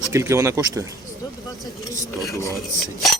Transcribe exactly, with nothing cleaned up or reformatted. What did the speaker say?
Скільки вона коштує? сто двадцять гривень. сто двадцять.